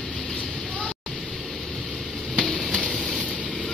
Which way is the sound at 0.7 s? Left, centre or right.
Left.